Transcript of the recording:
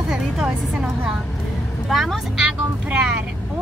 Deditos a ver si se nos da. Vamos a comprar.